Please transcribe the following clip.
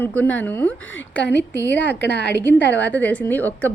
అనుకున్నాను, కానీ తీరా అక్కడ అడిగిన తర్వాత తెలిసింది ఒక్క.